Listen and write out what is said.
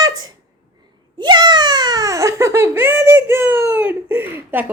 Yeah, very good. দেখো।